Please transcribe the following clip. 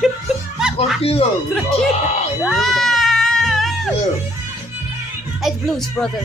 Tranquilo. Tranquilo. Yeah. It's blues, brother.